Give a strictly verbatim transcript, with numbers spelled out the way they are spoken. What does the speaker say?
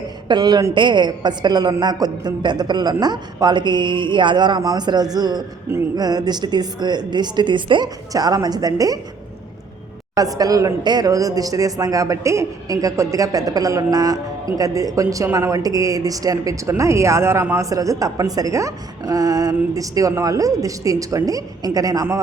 పిల్లలు ఉంటే, పసిపిల్లలు ఉన్నా, కొద్ది పెద్ద పిల్లలు ఉన్నా వాళ్ళకి ఈ ఆదివారం అమావాస్య రోజు దిష్టి తీసుకు దిష్టి తీస్తే చాలా మంచిదండి. పసిపిల్లలు ఉంటే రోజు దిష్టి తీస్తాం కాబట్టి, ఇంకా కొద్దిగా పెద్ద పిల్లలు ఉన్నా, ఇంకా కొంచెం మన ఒంటికి దిష్టి అనిపించుకున్న ఈ ఆదివారం అమావాస్య రోజు తప్పనిసరిగా దిష్టి ఉన్నవాళ్ళు దిష్టి తీయించుకోండి. ఇంకా నేను అమ్మవారి.